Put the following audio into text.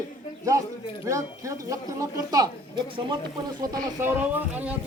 जास्त खेद व्यक्त न करता एक समर्थपणे स्वतःला सावरावं आणि या.